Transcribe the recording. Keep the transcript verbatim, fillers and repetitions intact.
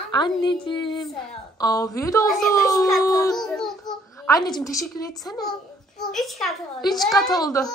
Anneciğim. Afiyet olsun. Anneciğim teşekkür etsene. Üç kat oldu. Üç kat oldu.